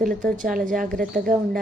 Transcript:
చాలా జాగ్రత్తగా ఉండాలి.